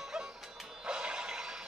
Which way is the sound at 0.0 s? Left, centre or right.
Centre.